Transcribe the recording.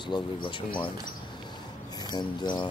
Lovely Russian wife. And